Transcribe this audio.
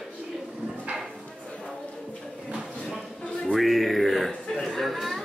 Weird.